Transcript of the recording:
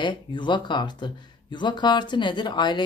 Yuva kartı. Yuva kartı nedir? Aile.